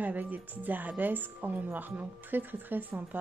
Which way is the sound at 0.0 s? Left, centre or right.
Right.